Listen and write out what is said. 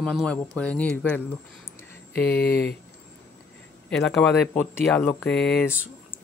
Nuevo, pueden ir verlo. Él acaba de postear lo que es.